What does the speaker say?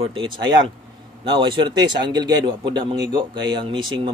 48, sayang. Now, ay swerte sa angle guide, wa pud na mangigo kay ang missing.